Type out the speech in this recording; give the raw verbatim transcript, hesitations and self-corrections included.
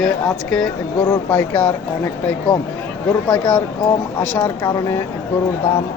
আজকে গরুর পাইকার অনেকটাই কম। গরুর পাইকার কম আসার কারণে গরুর দাম।